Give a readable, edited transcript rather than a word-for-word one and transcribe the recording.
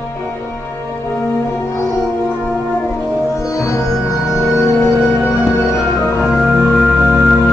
(no speech)